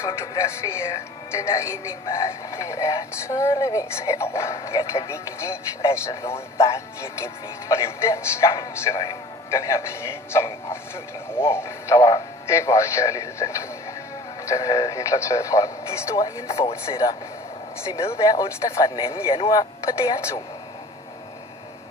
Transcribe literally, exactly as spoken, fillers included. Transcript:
Fotografere. Den er inde i mig. Det er tydeligvis herover. Jeg kan ikke lide, altså noget barn bliver gemt væk. Og det er jo der skammen sætter ind. Den her pige, som har født en horeunge. Der var ikke meget kærlighed i den familie. Den havde Hitler taget fra dem. Historien fortsætter. Se med hver onsdag fra den anden januar på D R to.